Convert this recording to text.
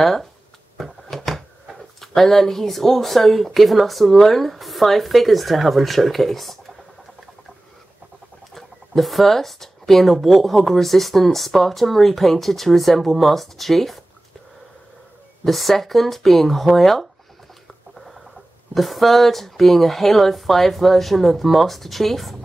And then he's also given us on loan 5 figures to have on showcase. The first being a Warthog resistant Spartan repainted to resemble Master Chief. The second being Hoya. The third being a Halo 5 version of the Master Chief.